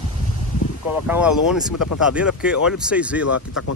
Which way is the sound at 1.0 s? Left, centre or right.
Centre.